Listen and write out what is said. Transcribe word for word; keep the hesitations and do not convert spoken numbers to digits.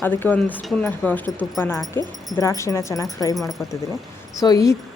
ಅದಕ್ಕೆ ಒಂದು ಸ್ಪೂನ್ ಅಷ್ಟು ತುಪ್ಪನ ಹಾಕಿ ದ್ರಾಕ್ಷಿನ ಚೆನ್ನಾಗಿ ಫ್ರೈ ಮಾಡ್ಕೊತಿದ್ದೀನಿ. ಸೊ ಈ.